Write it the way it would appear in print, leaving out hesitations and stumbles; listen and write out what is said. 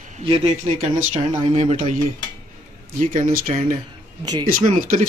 ये देख लें कैंडल स्टैंड आए में बेटा, ये कैंडल स्टैंड है जी। इसमें मुख्तलिफ।